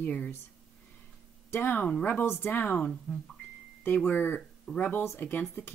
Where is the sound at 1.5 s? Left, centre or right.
Left.